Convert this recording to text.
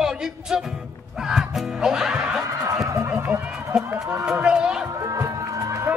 ยิงชุบ โอ้โห